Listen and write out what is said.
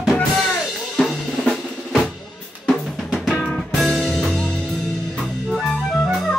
(no speech)